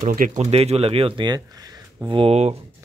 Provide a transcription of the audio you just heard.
के कुंदे जो लगे होते हैं वो।